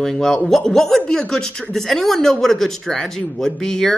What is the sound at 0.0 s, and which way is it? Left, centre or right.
Speech, centre.